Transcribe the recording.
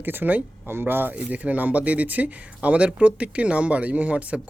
কিছু নাই, আমরা এই যেখানে নাম্বার দিয়ে দিচ্ছি, আমাদের প্রত্যেকটি নাম্বার ইমো হোয়াটসঅ্যাপ।